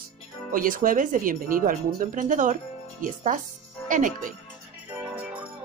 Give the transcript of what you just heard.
Hoy es jueves de Bienvenido al Mundo Emprendedor y estás en ECBE.